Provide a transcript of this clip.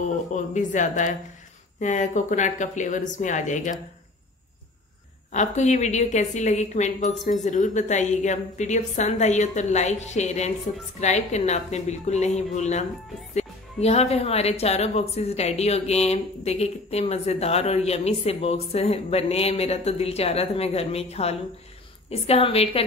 और भी ज़्यादा कोकोनट का फ्लेवर उसमें आ जाएगा। आपको ये वीडियो कैसी लगी कमेंट बॉक्स में ज़रूर बताइएगा। वीडियो पसंद आई हो तो like, share and subscribe करना आपने बिल्कुल नहीं भूलना। इससे यहाँ पे हमारे चारों बॉक्सेस रेडी हो गए हैं। देखिए कितने मज़ेदार और यमी से बॉक्स बने हैं। मेरा तो दिल चाह रहा था मैं घर में ही खा लूँ। इसका हम वेट कर।